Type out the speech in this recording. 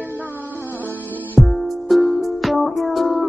Don't you?